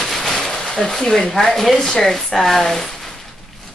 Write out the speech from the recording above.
Let's see what his shirt says.